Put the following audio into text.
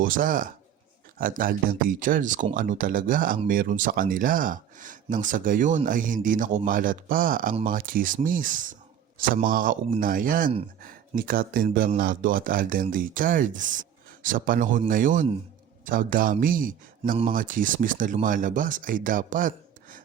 At Alden Richards kung ano talaga ang meron sa kanila. Nang sa gayon ay hindi na kumalat pa ang mga chismis sa mga kaugnayan ni Kathryn Bernardo at Alden Richards. Sa panahon ngayon, sa dami ng mga chismis na lumalabas ay dapat